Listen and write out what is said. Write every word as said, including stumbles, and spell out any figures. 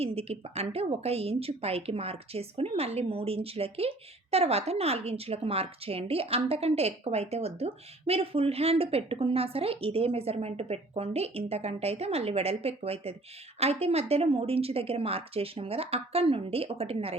కిందికి అంటే ఒక ఇంచు పైకి మార్క్ చేసుకుని మళ్ళీ మూడు ఇంచులకి, తర్వాత నాలుగు ఇంచులకు మార్క్ చేయండి. అంతకంటే ఎక్కువైతే వద్దు. మీరు ఫుల్ హ్యాండ్ పెట్టుకున్నా సరే ఇదే మెజర్మెంట్ పెట్టుకోండి. ఇంతకంటే అయితే మళ్ళీ వెడల్పు ఎక్కువవుతుంది. అయితే మధ్యలో మూడు ఇంచు దగ్గర మార్క్ చేసినాం కదా, అక్కడ నుండి ఒకటిన్నర.